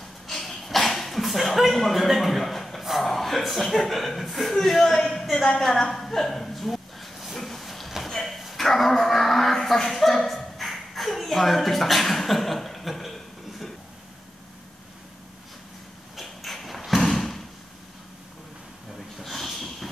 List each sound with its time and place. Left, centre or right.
0.3 s a sound: centre
2.8 s speech: centre
4.9 s speech: centre
5.6 s a sound: centre
8.0 s cattle: centre
16.2 s thump: centre
19.1 s snort: centre